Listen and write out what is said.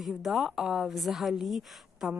Да, а взагалі там.